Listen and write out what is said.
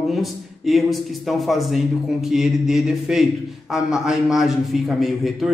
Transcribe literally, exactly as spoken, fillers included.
Alguns erros que estão fazendo com que ele dê defeito. A, a imagem fica meio retorcida.